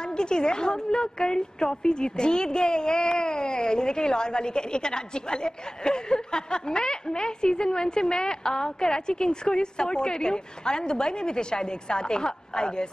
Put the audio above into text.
की चीज है। हम लोग कल ट्रॉफी जीते। जीत गए। ये देखिए, लाहौर वाली कह रही है, कराची वाले। मैं सीजन 1 से मैं कराची किंग्स को ही सपोर्ट कर रही हूँ। और हम दुबई में भी थे शायद एक साथ, I guess.